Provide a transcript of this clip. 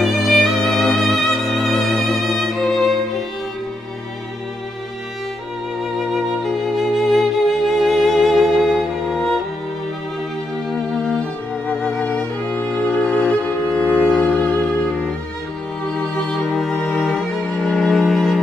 (no speech)